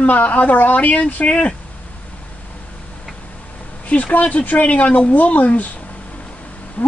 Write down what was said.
Other audience here? She's concentrating on the woman's.